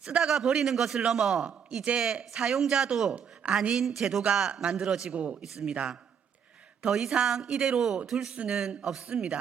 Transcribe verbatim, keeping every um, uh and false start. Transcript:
쓰다가 버리는 것을 넘어 이제 사용자도 아닌 제도가 만들어지고 있습니다. 더 이상 이대로 둘 수는 없습니다.